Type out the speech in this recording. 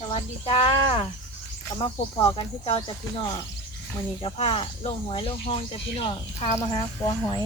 สวัสดีจ้า ก็มาพบพอกันที่เก่าจ้ะพี่น้องมื้อนี้ก็พาลงหอยลงห้องจ้ะพี่น้องพามาหาขัวหอย